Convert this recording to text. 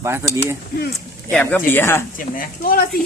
วาซาบิแก้มกับเบียร์ จิ้มนะ โลละ